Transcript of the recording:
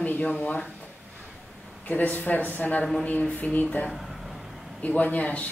Millor mort que desfer-se en harmonia infinita i guanyar.